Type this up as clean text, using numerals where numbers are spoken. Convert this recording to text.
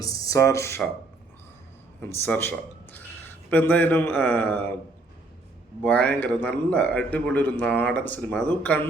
അൻസാർ ഷാ. അൻസാർ ഷാ. ഇപ്പം എന്തായാലും ഭയങ്കര നല്ല അടിപൊളി ഒരു നാടൻ സിനിമ. അത്.